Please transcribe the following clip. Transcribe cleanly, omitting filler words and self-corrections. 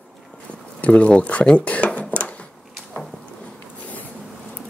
Give it a little crank.